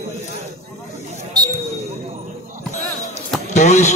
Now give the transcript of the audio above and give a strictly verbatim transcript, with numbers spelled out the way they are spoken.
Two.